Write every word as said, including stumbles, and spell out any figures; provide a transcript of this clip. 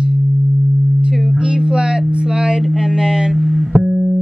to E flat, slide, and then.